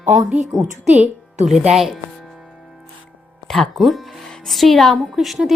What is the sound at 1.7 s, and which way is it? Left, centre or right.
Speech, centre.